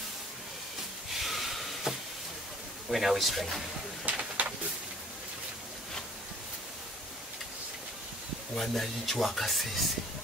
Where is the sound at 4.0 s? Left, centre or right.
Right.